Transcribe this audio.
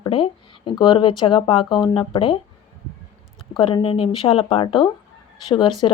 అప్పుడే గోరువెచ్చగా పాకం ఉన్నప్పుడే ఒక 2 నిమిషాల పాటు షుగర్ సిరప్.